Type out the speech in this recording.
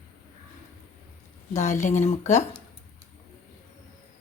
ദാലിലിങ്ങനെ മുക്കുക.